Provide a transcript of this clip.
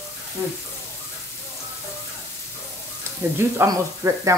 The juice almost dripped down.